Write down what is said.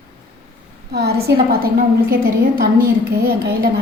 இப்போ அரிசியில் பார்த்திங்கன்னா உங்களுக்கே தெரியும் தண்ணி இருக்குது. என் கையில்.